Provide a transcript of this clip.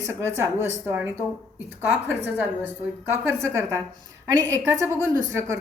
सगळं चालू असतं आणि तो इतका खर्च चालू असतो, इतका खर्च करतात आणि एकाचं बघून दुसरं करतो.